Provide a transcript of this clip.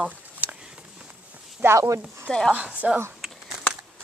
That would, yeah, so.